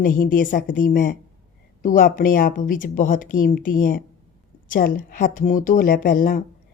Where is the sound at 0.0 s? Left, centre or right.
Left.